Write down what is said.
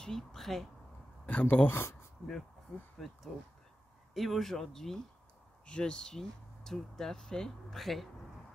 Suis prêt. Ah bon? Le coupe-taupe. Et aujourd'hui, je suis tout à fait prêt.